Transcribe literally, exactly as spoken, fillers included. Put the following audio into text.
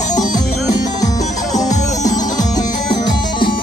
(no speech)